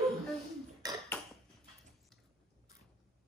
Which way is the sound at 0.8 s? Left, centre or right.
Centre.